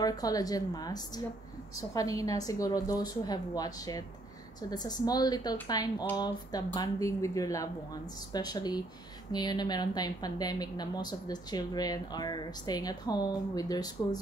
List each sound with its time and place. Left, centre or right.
0.0 s a woman's voice: centre